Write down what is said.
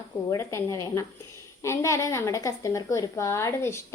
കൂടെ തന്നെ വേണം. എന്തായാലും നമ്മുടെ കസ്റ്റമർക്ക് ഒരുപാട്.